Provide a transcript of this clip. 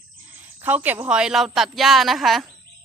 เขาเก็บหอยเราตัดหญ้านะคะ